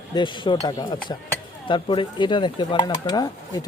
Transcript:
150 টাকা। আচ্ছা, তারপরে এটা দেখতে পারেন আপনারা, এটা।